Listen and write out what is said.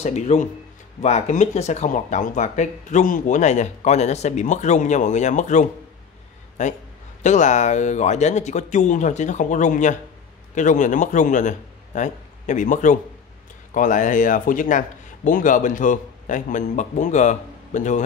Sẽ bị rung và cái mic nó sẽ không hoạt động, và cái rung của này nè, con này nó sẽ bị mất rung nha mọi người nha, mất rung. Đấy, tức là gọi đến nó chỉ có chuông thôi chứ nó không có rung nha. Cái rung này nó mất rung rồi nè. Đấy, nó bị mất rung. Còn lại thì full chức năng 4G bình thường. Đây, mình bật 4G bình thường.